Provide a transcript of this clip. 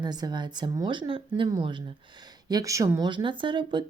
Називається "Можна, не можна". Якщо можна це робити,